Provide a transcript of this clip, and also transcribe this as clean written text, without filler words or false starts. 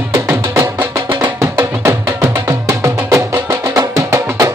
(no speech)